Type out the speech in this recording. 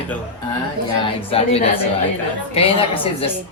Ah, yeah, exactly. That's why. Kaya na kasi just.